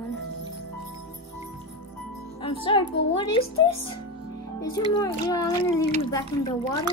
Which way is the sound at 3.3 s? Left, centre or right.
Centre.